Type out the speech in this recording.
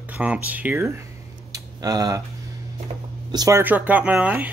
Comps here. This fire truck caught my eye.